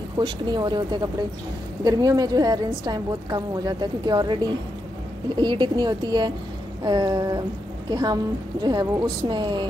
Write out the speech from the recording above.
खुश्क नहीं हो रहे होते कपड़े। गर्मियों में जो है रिंस टाइम बहुत कम हो जाता है क्योंकि ऑलरेडी हीट इतनी होती है कि हम जो है वो उसमें।